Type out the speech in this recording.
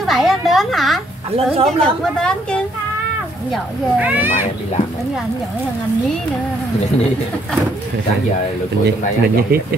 Thứ bảy anh đến hả? Anh lên sớm lắm. Mới đến chứ. Anh giỏi ghê. Ngày mai em đi làm. Tính ra anh giỏi hơn anh Nhí nữa. Sáng giờ lượt trong đây. Nhí.